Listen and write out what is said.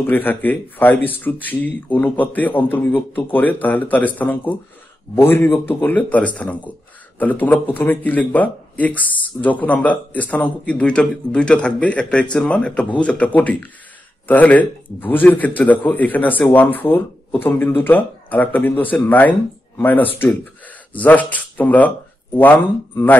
রেখাকে 5:3 অনুপাতে অন্তর্বিভক্ত করে তাহলে তার স্থানাঙ্ক, বহির্বিভক্ত করলে তার স্থানাঙ্ক। তাহলে তোমরা প্রথমে কি লিখবা, এক্স যখন আমরা স্থানাঙ্ক কি দুইটা দুইটা থাকবে, একটা এক্স এর মান, একটা ভুজ, একটা কোটি। তাহলে ভুজের ক্ষেত্রে দেখো এখানে আছে 1 4 প্রথম বিন্দুটা, আর একটা বিন্দু আছে 9 -12। জাস্ট তোমরা 1 9।